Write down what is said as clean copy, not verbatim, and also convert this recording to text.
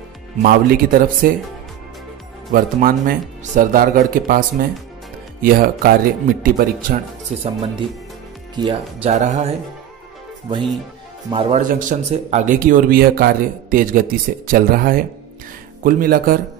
मावली की तरफ से वर्तमान में सरदारगढ़ के पास में यह कार्य मिट्टी परीक्षण से संबंधित किया जा रहा है। वहीं मारवाड़ जंक्शन से आगे की ओर भी यह कार्य तेज गति से चल रहा है। कुल मिलाकर